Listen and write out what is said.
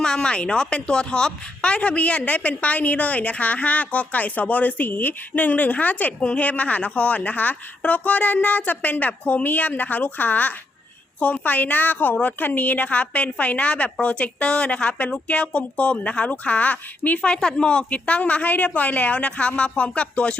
มาใหม่เนาะเป็นตัวท็อป ป้ายทะเบียนได้เป็นป้ายนี้เลยนะคะ 5กไก่สบฤษี1157 กรุงเทพมหานครนะคะโลโก้ด้านหน้าจะเป็นแบบโครเมียมนะคะ ลูกค้า โคมไฟหน้าของรถคันนี้นะคะ เป็นไฟหน้าแบบโปรเจคเตอร์นะคะ เป็นลูกแก้วกลมๆนะคะ ลูกค้ามีไฟตัดหมอกติดตั้งมาให้เรียบร้อยแล้วนะคะ มาพร้อมกับตัว